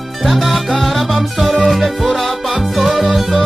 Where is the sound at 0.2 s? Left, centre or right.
Centre.